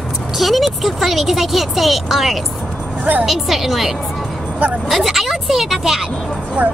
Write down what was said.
Candy makes fun of me because I can't say R's in certain words. I don't say it that bad.